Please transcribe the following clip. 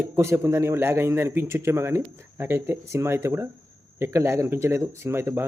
ఎక్కువసేపు ఉందని ఏమో ల్యాగ్ అయింది అనిపించొచ్చేమో కానీ నాకైతే సినిమా అయితే కూడా ఎక్కడ ల్యాగ్ అనిపించలేదు. సినిమా అయితే బాగా.